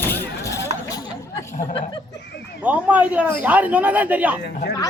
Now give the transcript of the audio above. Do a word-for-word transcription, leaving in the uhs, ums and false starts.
ரொம்ப இது யாரு சொன்னாதான் தெரியும்.